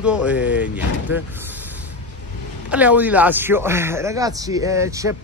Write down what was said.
E niente. Parliamo di Lazio, ragazzi, c'è.